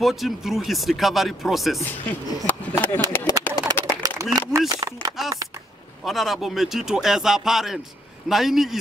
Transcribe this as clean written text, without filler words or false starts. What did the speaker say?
Support him through his recovery process. We wish to ask Honorable Metito as a parent, Naini.